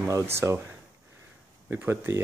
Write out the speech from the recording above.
Load, so we put the